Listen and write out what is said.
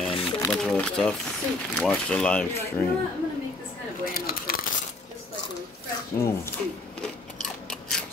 And a bunch of other stuff. Watch the live stream. I'm gonna make this kind of bland on purpose, just like a refreshing soup.